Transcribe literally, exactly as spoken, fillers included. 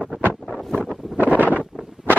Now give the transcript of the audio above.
(no speech)